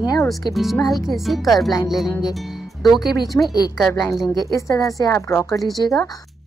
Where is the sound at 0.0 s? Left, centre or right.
Left.